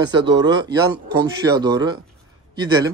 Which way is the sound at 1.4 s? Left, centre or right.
Centre.